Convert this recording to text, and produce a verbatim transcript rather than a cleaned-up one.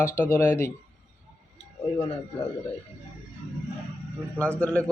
ফ্লাশটা ধরাই দিই। ওই না, প্লাস ধরাই, প্লাস ধরলে।